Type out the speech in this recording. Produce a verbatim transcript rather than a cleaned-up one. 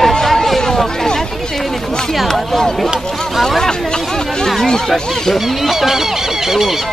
Callate vos, callate que te beneficiaba todo. Ahora no le voy a enseñar nada. Chinita, chinita, seguro.